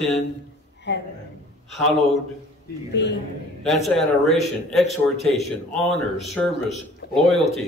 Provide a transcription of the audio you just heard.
In heaven, hallowed be. That's adoration, exhortation, honor, service, loyalty.